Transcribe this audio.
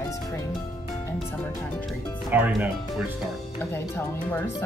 Ice cream and summertime treats. I already know where to start. Okay, tell me where to start.